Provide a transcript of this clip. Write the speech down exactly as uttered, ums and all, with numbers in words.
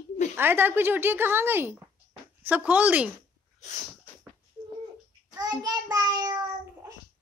आयत आपकी चोटियाँ कहाँ गई? सब खोल दी।